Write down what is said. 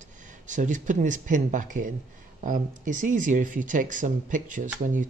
So just putting this pin back in. It's easier if you take some pictures when you